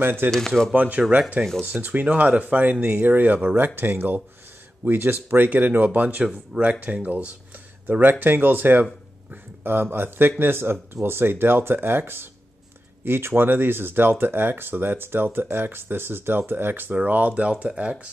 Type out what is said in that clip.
Into a bunch of rectangles. Since we know how to find the area of a rectangle, we just break it into a bunch of rectangles. The rectangles have a thickness of, we'll say, delta x. Each one of these is delta x, so that's delta x, this is delta x, they're all delta x.